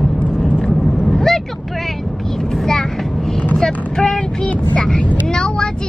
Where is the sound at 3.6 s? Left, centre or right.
Left.